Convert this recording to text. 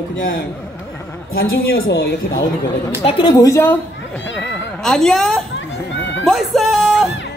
그냥 관종이어서 이렇게 나오는 거거든요. 따끈해 보이죠? 아니야? 멋있어요!